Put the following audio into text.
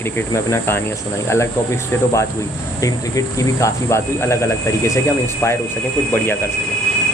Cricket में अपना कहानियाँ सुनाई, अलग टॉपिक्स पे तो बात हुई, लेकिन क्रिकेट की भी काफ़ी बात हुई अलग अलग तरीके से कि हम इंस्पायर हो सकें, कुछ बढ़िया कर सकें।